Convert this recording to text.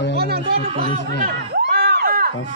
Seterusnya.